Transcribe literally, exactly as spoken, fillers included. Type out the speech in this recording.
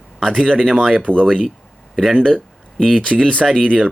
അതികഠിനമായ പുകവലി. രണ്ട്, ഈ ചികിത്സാ രീതികൾ.